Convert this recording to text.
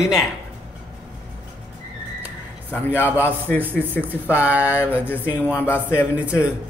Now. Some of y'all about 60, 65. I just seen one about 72.